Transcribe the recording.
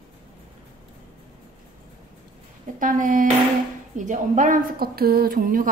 일단은 이제 언밸런스 스커트 종류가